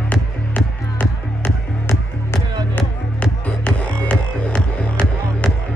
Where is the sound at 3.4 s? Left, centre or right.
Left.